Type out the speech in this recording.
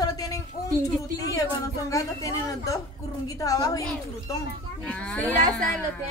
Solo tienen un churutillo, cuando son gatos tienen los dos currunguitos abajo y un churutón. Sí, ya sé, lo tienen.